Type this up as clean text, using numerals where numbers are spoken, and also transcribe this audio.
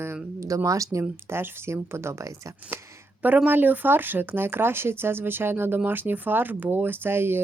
Домашнім теж всім подобається. Перемелюю фаршик. Найкраще це, звичайно, домашній фарш, бо ось цей.